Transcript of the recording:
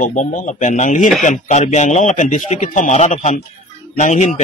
Bomlo lapen nanglihin pen Karbi Anglong lapen district kethom arat aphan nanglihin pen.